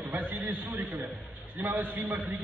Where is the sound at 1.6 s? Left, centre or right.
Right.